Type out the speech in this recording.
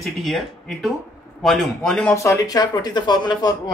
Here into volume. Volume of solid shaft, what is the formula for